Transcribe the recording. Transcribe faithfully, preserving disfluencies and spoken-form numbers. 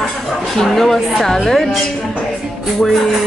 Quinoa salad with.